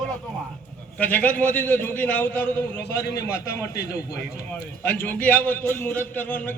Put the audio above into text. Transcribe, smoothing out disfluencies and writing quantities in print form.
કે જગતમાંથી જો જોગી ના ઉતારું તો હું રબારીની માતા મટી જવું કોઈ, અને જોગી આવે તો જ મુહૂર્ત કરવાનું.